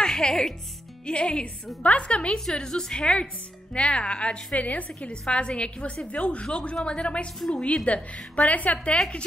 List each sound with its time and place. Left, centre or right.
0.0 s a woman's voice: centre; by 8.7 s left
8.8 s a woman's voice: centre